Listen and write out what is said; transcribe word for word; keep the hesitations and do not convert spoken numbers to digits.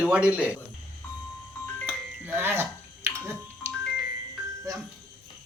പരിപാടിയല്ലേ?